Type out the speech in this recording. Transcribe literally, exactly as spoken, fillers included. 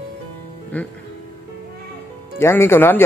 Ừ. Dán miếng keo nến vô.